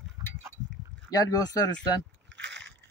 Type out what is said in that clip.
Gel göster üstten.